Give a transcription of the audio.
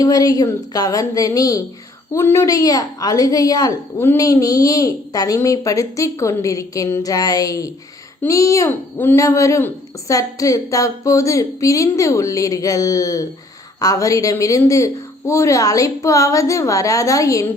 அனைவரையும் கவர்ந்த நீ உன்னுடைய அழுகையால் உன்னை நீயே தனிமைப்படுத்திக் கொண்டிருக்கின்றாய். நீயும் உன்னவரும் சற்று தற்போது பிரிந்து உள்ளீர்கள். அவரிடமிருந்து ஒரு அழைப்பாவது வராதா என்று.